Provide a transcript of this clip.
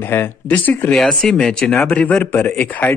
है। डिस्ट्रिक्ट रियासी में चिनाब रिवर पर एक।